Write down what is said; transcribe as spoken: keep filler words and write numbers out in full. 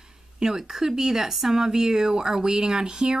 You know, it could be that some of you are waiting on hearing.